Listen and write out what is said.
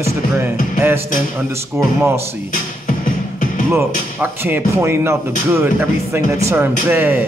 Instagram, Aston_Mossy. Look, I can't point out the good, everything that turned bad.